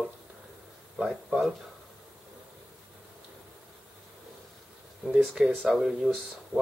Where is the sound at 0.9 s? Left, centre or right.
Centre.